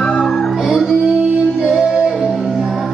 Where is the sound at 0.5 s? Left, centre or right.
Centre.